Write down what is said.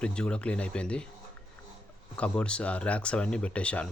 Fridge కూడా clean అయిపోయింది. Cupboards, racks అవన్నీ పెట్టేశాను.